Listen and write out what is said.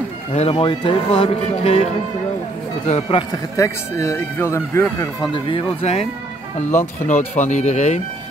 Een hele mooie tegel heb ik gekregen. Met een prachtige tekst. Ik wil een burger van de wereld zijn. Een landgenoot van iedereen.